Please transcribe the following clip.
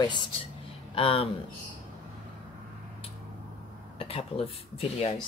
Request a couple of videos.